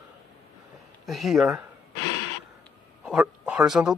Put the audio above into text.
Here, horizontal.